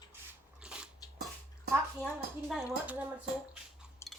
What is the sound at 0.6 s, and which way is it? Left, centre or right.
Dog, centre.